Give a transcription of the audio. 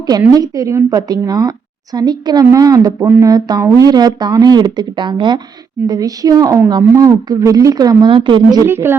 என்னைக்கு தெரியும்னு பார்த்தீங்கன்னா, சனிக்கிழமை அந்த பொண்ணு தான் உயிரை தானே எடுத்துக்கிட்டாங்க. இந்த விஷயம் அவங்க அம்மாவுக்கு வெள்ளிக்கிழமை தான் தெரிஞ்சிருக்கு.